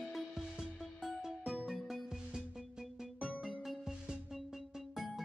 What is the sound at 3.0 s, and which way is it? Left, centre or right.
Music, centre.